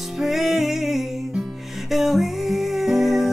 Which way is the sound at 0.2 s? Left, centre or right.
Centre.